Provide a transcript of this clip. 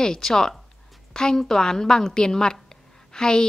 Thể chọn thanh toán bằng tiền mặt hay.